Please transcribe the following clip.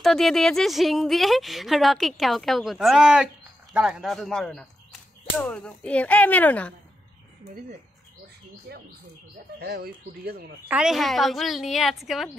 তো দিয়ে দিয়েছে শিং দিয়ে, রকি খ্যাও খ্যাও করছে। দাঁড়া দাঁড়া, তুই মারবে না। এ মেরো না। হ্যাঁ ওই ফুটে গেছে মনে হচ্ছে। আরে হ্যাঁ, পাগল নিয়ে আজকে আমার।